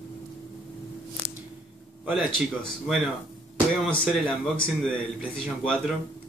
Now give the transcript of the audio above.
Hola chicos, bueno, hoy vamos a hacer el unboxing del PlayStation 4.